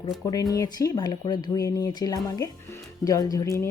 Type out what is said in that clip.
করে নিয়েছি, ভালো করে ধুয়ে নিয়েছিলাম আগে, জল ঝরিয়ে নিয়ে।